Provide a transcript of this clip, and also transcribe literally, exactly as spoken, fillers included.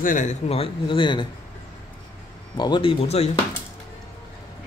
Dây này thì không nói, nhưng cái dây này này bỏ bớt đi bốn giây nhé.